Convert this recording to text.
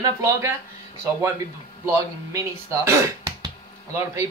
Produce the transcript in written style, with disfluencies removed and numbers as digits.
Vlogger, so I won't be vlogging many stuff. A lot of people.